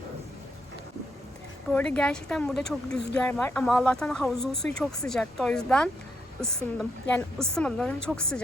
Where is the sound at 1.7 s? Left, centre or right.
Centre.